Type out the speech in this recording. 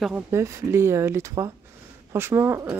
49 les trois. Franchement,